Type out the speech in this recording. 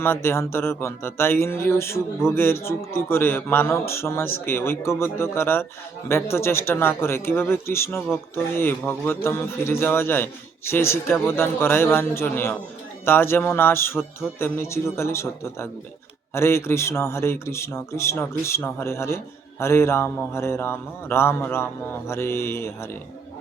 দেহান্তরের পন্থা। তাই ইন্দ্রিয় সুখ ভোগের চুক্তি করে মানব সমাজকে ঐক্যবদ্ধ করার ব্যর্থ চেষ্টা না করে কিভাবে কৃষ্ণ ভক্ত হয়ে ভগবদ্ধামে ফিরে যাওয়া যায় সেই শিক্ষা প্রদান করাই বাঞ্ছনীয়। তা যেমন আজ সত্য, তেমনি চিরকালই সত্য থাকবে। হরে কৃষ্ণ হরে কৃষ্ণ কৃষ্ণ কৃষ্ণ হরে হরে, হরে রাম হরে রাম রাম রাম হরে হরে।